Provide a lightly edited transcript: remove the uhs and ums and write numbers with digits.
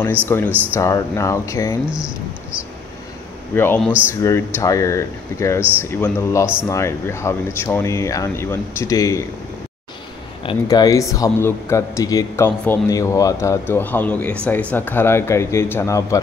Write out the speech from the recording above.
Is going to start now, okay? We are almost very tired because even the last night we're having the journey and even today. And guys, हम लोग का ticket confirm नहीं हुआ था, तो हम लोग ऐसा ऐसा खड़ा करके जाना पड़ा।